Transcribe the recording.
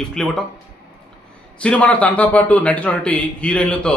గిఫ్ట్లు ఇవ్వటం, సినిమాలో తనతో పాటు నటించినటువంటి హీరోయిన్లతో.